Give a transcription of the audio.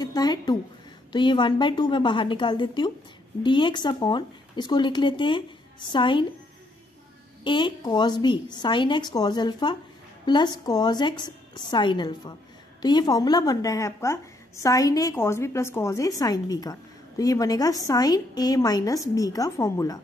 कितना है 2, तो ये 1/2 मैं बाहर निकाल देती हूँ, dx upon इसको लिख लेते हैं sine A cos B sine x cos alpha plus cos x sine alpha. तो ये फॉर्मूला बन रहा है आपका sine A cos B plus cos A sine B का। तो ये बनेगा साइन ए माइनस बी का फॉर्मूला।